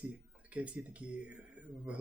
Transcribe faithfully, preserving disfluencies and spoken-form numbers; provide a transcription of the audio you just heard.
В K F C такі.